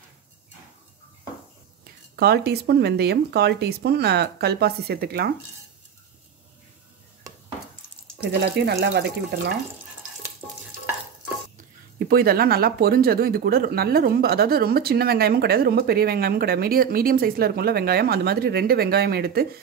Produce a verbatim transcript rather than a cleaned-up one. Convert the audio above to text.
கால் teaspoon வெந்தயம், கால் teaspoon கல்பாசி சேர்த்துக்கலாம். இது எல்லாத்தையும் நல்லா வதக்கி விட்டுடலாம். இப்போ இதெல்லாம் நல்லா பொரிஞ்சதும் இது கூட நல்லா ரொம்ப, அதாவது ரொம்ப சின்ன வெங்காயமும் கிடையாது, ரொம்ப பெரிய வெங்காயமும் கிடையாது, மீடியம் மீடியம் சைஸில் இருக்கும்ல வெங்காயம், அந்த மாதிரி ரெண்டு வெங்காயம் எடுத்து